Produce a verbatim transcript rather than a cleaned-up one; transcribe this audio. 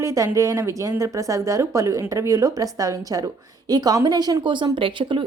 తండ్రి అయిన విజయేంద్ర ప్రసాద్ గారు పలు ఇంటర్వ్యూలో ప్రస్తావించారు. ఈ కాంబినేషన్ కోసం ప్రేక్షకులు.